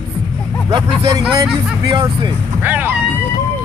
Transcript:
Representing Land Use and BRC. Right on.